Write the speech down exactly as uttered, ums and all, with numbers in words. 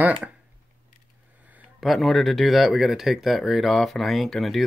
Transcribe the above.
But in order to do that, we gotta take that right off, and I ain't gonna do